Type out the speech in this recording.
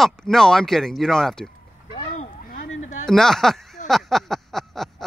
No, I'm kidding. You don't have to. No, not in the back. No.